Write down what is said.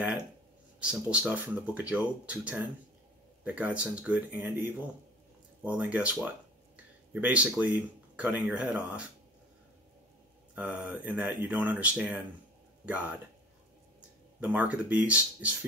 That simple stuff from the book of Job 2:10, that God sends good and evil, well then guess what? You're basically cutting your head off in that you don't understand God. The mark of the beast is